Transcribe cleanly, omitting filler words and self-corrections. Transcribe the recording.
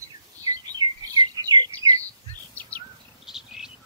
(no speech)